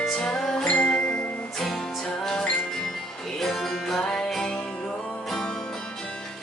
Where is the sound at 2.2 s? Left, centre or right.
Centre.